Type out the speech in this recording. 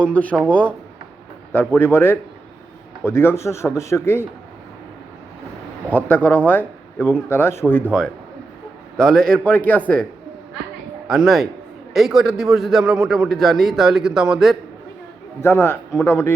বঙ্গবন্ধু সহ তার পরিবারের অধিকাংশ সদস্যকেই হত্যা করা হয় এবং তারা শহীদ হয়। তাহলে এরপরে কি আছে? আর নাই। এই কয়টা দিবস যদি আমরা মোটামুটি জানি, তাহলে কিন্তু আমাদের জানা মোটামুটি।